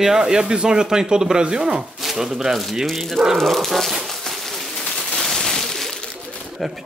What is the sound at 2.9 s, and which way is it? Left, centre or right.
Speech, centre.